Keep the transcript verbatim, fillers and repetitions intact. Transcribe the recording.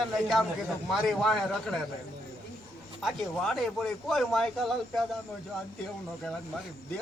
કેમ કીધું કે મારી વાહે રખડે છે, આખી વાડે પડી, કોઈ માયકાલાલ પેદા નો જો આ દેવ નો કહેવાય મારી દેવ.